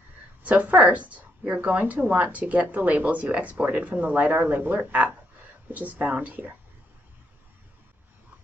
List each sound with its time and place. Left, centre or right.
0.4 s speech: right